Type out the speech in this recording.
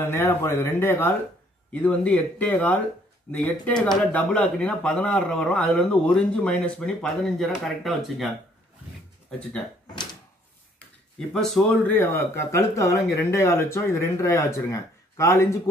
நேராக போகிறது 2.25, இது வந்து 8.25. இந்த 8.25 டபுள் ஆக்கினீங்கன்னா 16.5 வரும். அதுலேருந்து 1 இன்ச்சு மைனஸ் பண்ணி 15.5 கரெக்டாக வச்சுட்டேன். இப்போ ஷோல்ட்ரு கழுத்து அகலம் இங்கே 2.25 வச்சோம், இது 2.5 வச்சுருங்க. கால் இன்ச்சு.